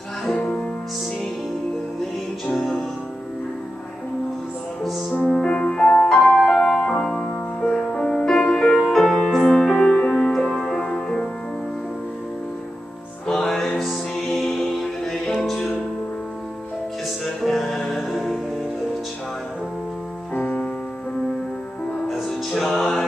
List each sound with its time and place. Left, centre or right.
0.3 s music: left
2.5 s music: centre
5.4 s music: centre
8.8 s music: centre
13.3 s music: centre
17.4 s music: centre
22.0 s music: centre